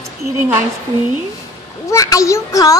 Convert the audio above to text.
Eating ice cream. What are you called?